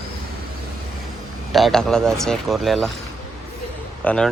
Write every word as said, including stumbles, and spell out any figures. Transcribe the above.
Tyre टाकला जायचं आहे कोरल्याला, कारण.